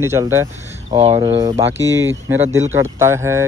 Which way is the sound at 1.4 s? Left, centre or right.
Centre.